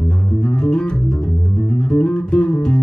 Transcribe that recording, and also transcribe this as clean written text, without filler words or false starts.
(no speech)